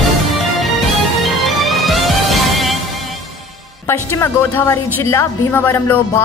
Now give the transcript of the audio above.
పశ్చిమ గోదావరి జిల్లా భీమవరంలో